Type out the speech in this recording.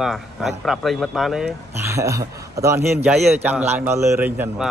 បាទអាចប្រាប់ប្រិយមិត្តបានទេ? អត់ទាន់ហ៊ាននិយាយទេចាំឡើងដល់លើរិញសិន។